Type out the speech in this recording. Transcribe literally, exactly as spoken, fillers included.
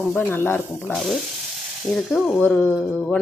ரொம்ப நல்லாயிருக்கும் புலாவு. இதுக்கு ஒரு.